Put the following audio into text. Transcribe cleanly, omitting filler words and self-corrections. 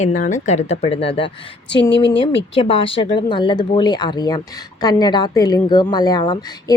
എന്നാണ് കരുതപ്പെടുന്നത്. ചിന്നുവിന് മിക്ക ഭാഷകളും നല്ലതുപോലെ അറിയാം. കന്നഡ, തെലുങ്ക്, മലയാളം.